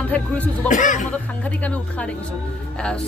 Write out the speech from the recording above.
ঠাইত ঘূৰিছোঁ, যুৱ প্ৰজন্মৰ মাজত সাংঘাতিক আমি উৎসাহ দেখিছোঁ।